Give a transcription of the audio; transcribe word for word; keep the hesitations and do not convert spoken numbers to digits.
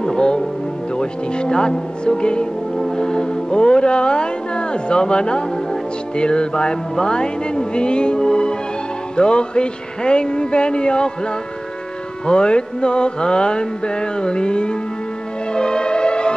Rom durch die Stadt zu gehen oder einer Sommernacht still beim Wein in Wien. Doch ich häng, wenn ihr auch lacht, heut noch an Berlin.